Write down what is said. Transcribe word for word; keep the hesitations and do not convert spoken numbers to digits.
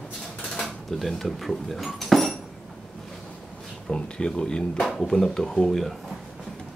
The dental probe, yeah. From here go in, open up the hole, yeah.